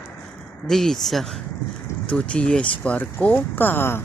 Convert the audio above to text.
Дивіться, тут є парковка.